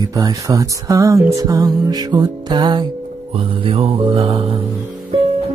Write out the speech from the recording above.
白发苍苍，说带我流浪。